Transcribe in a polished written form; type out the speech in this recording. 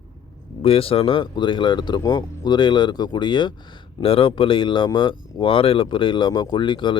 பேஸான குதிரைகளாக எடுத்திருக்கோம். குதிரையில் இருக்கக்கூடிய நிறப்பிழை இல்லாமல், வாரையில் பிழை இல்லாமல், கொல்லிக்கால்.